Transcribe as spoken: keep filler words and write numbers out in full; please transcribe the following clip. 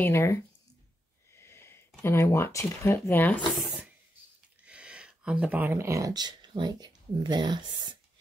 And I want to put this on the bottom edge like this.